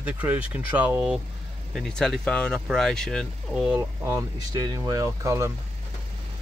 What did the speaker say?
The cruise control and your telephone operation all on your steering wheel column.